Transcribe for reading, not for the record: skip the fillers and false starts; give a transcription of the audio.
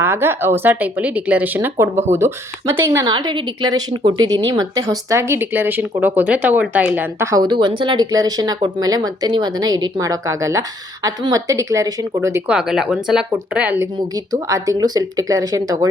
ಆಗ ಹೊಸ ಟೈಪಲ್ಲಿ ಡಿಕ್ಲರೇಷನ್ನ ಕೊಡಬಹುದು. ಮತ್ತು ಈಗ ನಾನು ಆಲ್ರೆಡಿ ಡಿಕ್ಲರೇಷನ್ ಕೊಟ್ಟಿದ್ದೀನಿ, ಮತ್ತೆ ಹೊಸದಾಗಿ ಡಿಕ್ಲರೇಷನ್ ಕೊಡೋಕೆ ಹೋದರೆ ತಗೊಳ್ತಾ ಇಲ್ಲ ಅಂತ. ಹೌದು, ಒಂದ್ಸಲ ಡಿಕ್ಲರೇಷನ್ನ ಕೊಟ್ಮೇಲೆ ಮತ್ತೆ ನೀವು ಅದನ್ನು ಎಡಿಟ್ ಮಾಡೋಕ್ಕಾಗಲ್ಲ ಅಥವಾ ಮತ್ತೆ ಡಿಕ್ಲರೇಷನ್ ಕೊಡೋದಕ್ಕೂ ಆಗಲ್ಲ. ಒಂದ್ಸಲ ಕೊಟ್ಟರೆ ಅಲ್ಲಿಗೆ ಮುಗೀತು, ಆ ತಿಂಗಳು ಸೆಲ್ಫ್ ಡಿಕ್ಲರೇಷನ್.